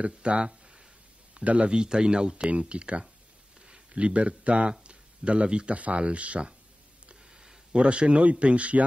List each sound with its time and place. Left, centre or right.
0.0 s speech: right
1.7 s speech: right
4.8 s a sound: right
5.8 s speech: right
7.1 s a sound: centre
7.7 s speech: right